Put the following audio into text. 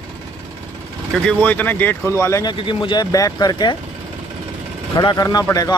क्योंकि वो इतने गेट खुलवा लेंगे, क्योंकि मुझे बैक करके खड़ा करना पड़ेगा।